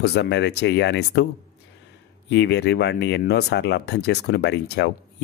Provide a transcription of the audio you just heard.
భుజం మీద చెయ్యానిస్తూ, ఈ వెర్రివాణ్ణి ఎన్నోసార్లు అర్థం చేసుకుని భరించావు.